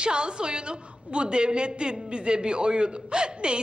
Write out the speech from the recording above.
Şans oyunu, bu devletin bize bir oyunu. Neyse.